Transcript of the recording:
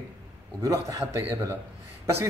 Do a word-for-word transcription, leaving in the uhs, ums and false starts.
وبيروح حتى يقابلها. بس.